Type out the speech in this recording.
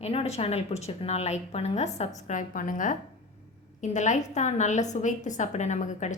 என்னோடய சேனல் பிடிச்சிருக்குன்னா லைக் பண்ணுங்கள், சப்ஸ்கிரைப் பண்ணுங்கள். இந்த லைஃப் தான் நல்ல சுவைத்து சாப்பிட நமக்கு கிடைச்ச.